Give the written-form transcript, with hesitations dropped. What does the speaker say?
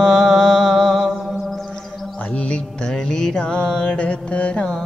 അല്ലിത്തളിരാട തരാം.